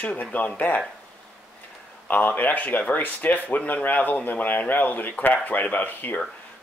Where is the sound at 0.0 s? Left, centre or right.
Left.